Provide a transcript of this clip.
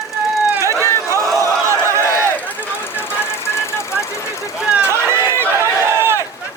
फाशीची शिक्षा.